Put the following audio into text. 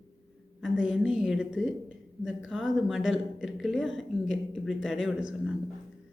அந்த எண்ணெயை எடுத்து இந்த காது மடல் இருக்கு இல்லையா, இங்கே இப்படி தடவி விட சொன்னாங்க.